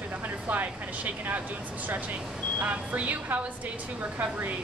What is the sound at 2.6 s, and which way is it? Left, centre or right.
Speech, right.